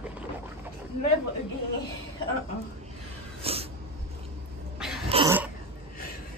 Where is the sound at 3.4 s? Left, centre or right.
Centre.